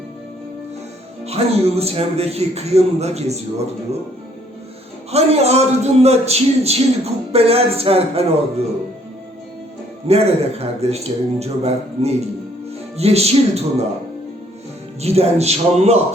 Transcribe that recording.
Hani Yunus Emre ki kıyımda geziyordu? Hani ardında çil çil kubbeler serpen ordu? Nerede kardeşlerin cömert Nil, yeşil Tuna, giden şanlı?